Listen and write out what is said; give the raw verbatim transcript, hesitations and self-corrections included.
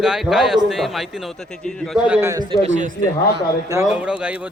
गाय काय असते माहिती नव्हतं, त्याची रचना काय असते, कशी असते, त्या गौरव गायीबद्दल.